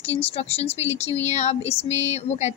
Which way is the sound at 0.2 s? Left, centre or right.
Left.